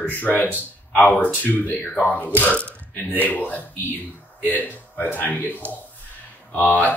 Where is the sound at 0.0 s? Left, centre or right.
Left.